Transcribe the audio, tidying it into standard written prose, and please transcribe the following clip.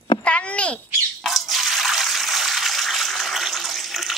தண்ணி.